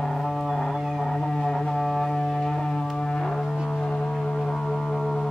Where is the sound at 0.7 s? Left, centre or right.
Centre.